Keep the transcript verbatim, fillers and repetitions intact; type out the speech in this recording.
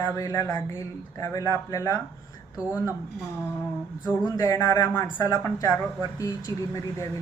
ज्यावेळेला लागेल त्यावेळेला आपल्याला तो नम जोडून देणाऱ्या माणसाला पण चार वरती चिरीमिरी द्यावी.